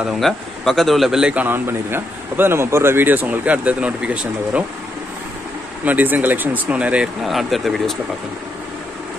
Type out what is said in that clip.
பக்கத்தில் உள்ள bell icon on பண்ணிடுங்க. அப்போ நம்ம போடுற வீடியோஸ் உங்களுக்கு அடுத்தடுத்த நோட்டிஃபிகேஷனில் வரும். நம்ம டிசைன் கலெக்ஷன்ஸ்னும் நிறைய இருக்குன்னா அடுத்தடுத்த வீடியோஸில் பார்க்கலாம்.